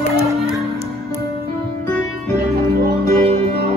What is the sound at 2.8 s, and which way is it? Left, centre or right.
Music, right.